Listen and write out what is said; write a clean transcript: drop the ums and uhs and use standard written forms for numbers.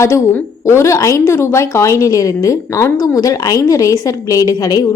அதுவும் ஒரு 5 ரூபாய் காயினிலிருந்து 4 முதல் 5 ரேசர் பிளேடுகளை.